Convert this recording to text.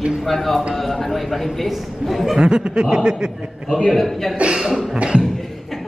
In front of Anwar Ibrahim Place. Ah, okay.